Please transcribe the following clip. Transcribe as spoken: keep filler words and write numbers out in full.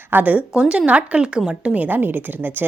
அது கொஞ்ச நாட்களுக்கு மட்டுமே தான் நீடிச்சிருந்துச்சு.